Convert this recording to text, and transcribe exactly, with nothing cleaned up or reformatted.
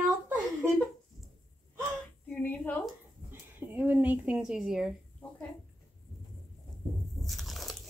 Help. Do you need help? It would make things easier. Okay.